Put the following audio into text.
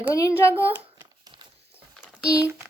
Ninjago i